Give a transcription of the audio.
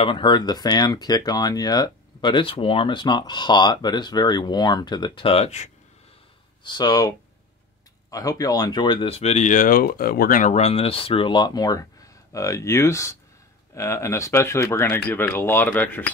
Haven't heard the fan kick on yet, but it's warm. It's not hot, but it's very warm to the touch. So I hope you all enjoyed this video. We're going to run this through a lot more use, and especially we're going to give it a lot of exercise.